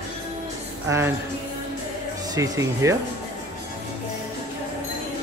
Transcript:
And seating here.